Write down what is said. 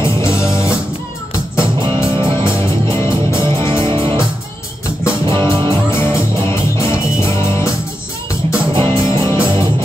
(no speech)